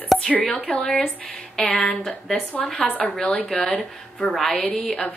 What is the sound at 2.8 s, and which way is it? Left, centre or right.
Speech, left.